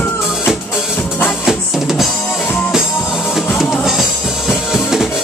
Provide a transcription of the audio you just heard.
Life ain't so bad at all.